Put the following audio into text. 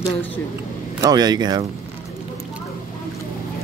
Those two. Oh yeah, you can have them.